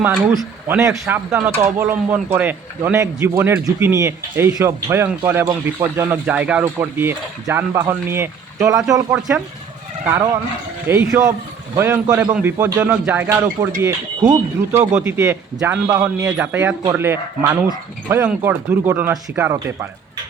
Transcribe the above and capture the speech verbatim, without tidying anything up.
মানুষ অনেক সাবধানতা অবলম্বন করে, অনেক জীবনের ঝুঁকি নিয়ে এইসব ভয়ঙ্কর এবং বিপজ্জনক জায়গার উপর দিয়ে যানবাহন নিয়ে চলাচল করছেন। কারণ এইসব ভয়ঙ্কর এবং বিপজ্জনক জায়গার উপর দিয়ে খুব দ্রুত গতিতে যানবাহন নিয়ে যাতায়াত করলে মানুষ ভয়ঙ্কর দুর্ঘটনার শিকার হতে পারে।